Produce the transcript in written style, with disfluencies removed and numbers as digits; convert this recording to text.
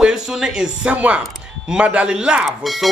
Wei nso ne nsɛm a Motherly Love so.